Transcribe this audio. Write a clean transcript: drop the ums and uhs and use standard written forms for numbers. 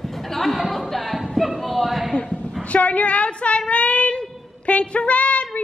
And I'm almost done. Good boy. Shorten your outside rein. Pink to red.